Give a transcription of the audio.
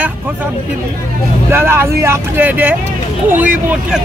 Konsa m vini nan lari a trene, kouri monte.